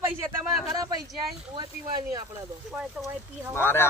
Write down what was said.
પૈસા તમારા ખરા પૈસા ઓય પીવાની આપણે તો. હોય તો હોય પી. મારે.